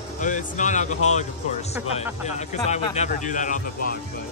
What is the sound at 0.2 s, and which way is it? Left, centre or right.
Speech, left.